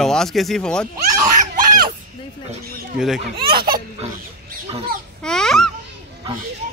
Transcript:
आवाज़ कैसी है फवाद? ये देखें।